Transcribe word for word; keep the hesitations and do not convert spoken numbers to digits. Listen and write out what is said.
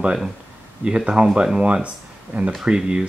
Button. You hit the home button once and the previews.